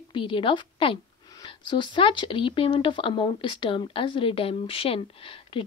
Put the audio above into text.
Period of time. So such repayment of amount is termed as redemption.